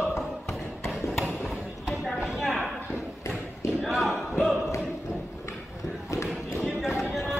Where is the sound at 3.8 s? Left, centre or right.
Centre.